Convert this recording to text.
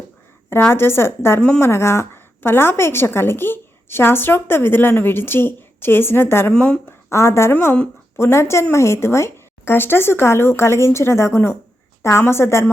రాజస ధర్మమనగా ఫలాపేక్ష కలిగి శాస్త్రోక్త విధులను విడిచి చేసిన ధర్మం. ఆ ధర్మం పునర్జన్మ హేతువై కష్టసుఖాలు కలిగించునదగును. తామస ధర్మం.